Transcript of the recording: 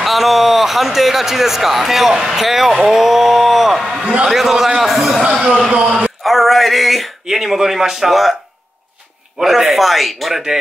判定勝ちですか？ KO。 KO。おー、ありがとうございます。 Alrighty. 家に戻りました。 What a What a day. fight. What a day.